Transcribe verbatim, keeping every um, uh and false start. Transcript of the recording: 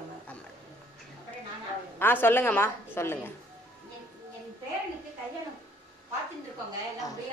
ஆமாம். ஆ சொல்லுங்கம்மா, சொல்லுங்க. என் என் பேரனுக்கு கல்யாணம் பார்த்துட்டு இருக்கோங்க, எல்லாம்.